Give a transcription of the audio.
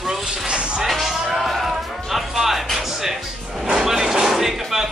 Rows of six, not five, but six. Everybody just take about